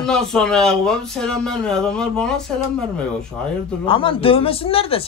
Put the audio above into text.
Ondan sonra Yakup abi selam vermiyor. Adamlar bana selam vermiyor. Hayırdır lan? Aman dövmesinler de.